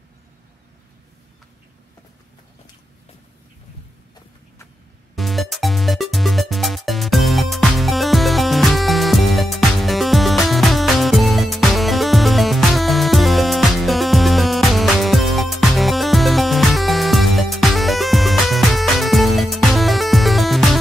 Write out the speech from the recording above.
(no speech)